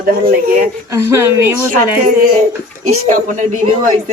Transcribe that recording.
দেখার লেগে। মিমু চলে আসছে। ইস্কাপনের বিবিও আইছে।